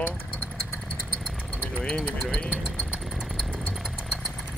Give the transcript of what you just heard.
Diminuindo, diminuindo.